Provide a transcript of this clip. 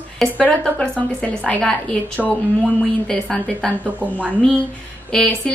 Espero de todo corazón que se les haya hecho muy muy interesante tanto como a mí. Si